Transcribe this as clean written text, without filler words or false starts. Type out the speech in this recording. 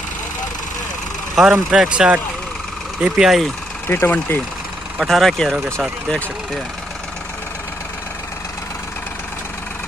Farm track 60 EPI T20 18 के के साथ देख सकते हैं।